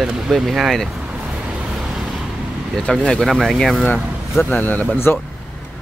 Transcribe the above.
Đây là bộ B12 này. Thì trong những ngày cuối năm này anh em rất là bận rộn.